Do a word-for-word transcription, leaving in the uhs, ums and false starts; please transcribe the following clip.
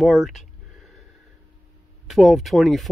Marked twelve twenty-four.